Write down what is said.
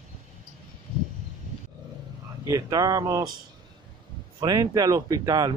Aquí estamos frente al hospital.